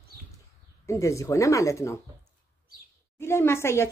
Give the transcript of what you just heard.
እንደዚህ ሆነ ማለት ነው። እዚህ ላይ ማሳያችሁ።